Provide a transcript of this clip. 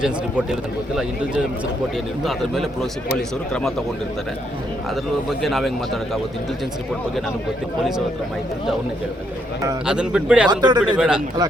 Intelligence report ಇರುತ್ತೆ ಗೊತ್ತಿಲ್ಲ. Intelligence report ಏನಿರುತ್ತೋ ಅದ್ರ ಮೇಲೆ ಪೊಲೀಸರು ಕ್ರಮ ತಗೊಂಡಿರ್ತಾರೆ. ಅದ್ರ ಬಗ್ಗೆ ನಾವ್ ಹೆಂಗೆ ಮಾತಾಡೋಕ್ಕಾಗುತ್ತೆ? ಇಂಟೆಲಿಜೆನ್ಸ್ ರಿಪೋರ್ಟ್ ಬಗ್ಗೆ ನನಗೆ ಗೊತ್ತಿಲ್ಲ. ಪೊಲೀಸರ ಹತ್ರ ಮಾಹಿತಿ ಇರುತ್ತೆ, ಅವ್ರನ್ನೇ ಕೇಳಬೇಕು. ಅದನ್ನ ಬಿಟ್ಬಿಡಿ, ಅದನ್ನ ಬಿಟ್ಬಿಡಿ, ಬೇಡ. ಅಲ್ಲ.